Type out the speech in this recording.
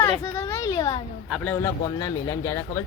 હશે તો નહીં લેવાનો. આપણે ઓલા ગોમના મેલામાં જ્યાં ખબર?